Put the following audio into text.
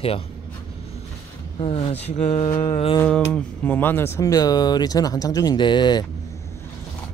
지금 뭐 마늘 선별이 저는 한창 중인데.